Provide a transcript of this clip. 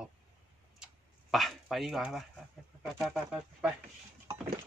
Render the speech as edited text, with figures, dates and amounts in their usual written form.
ไปดีกว่าไปไปไปไปไปไป